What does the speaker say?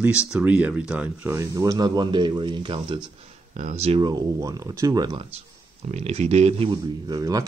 Least 3 every time. So there was not one day where he encountered 0 or 1 or 2 red lights. I mean, if he did, he would be very lucky.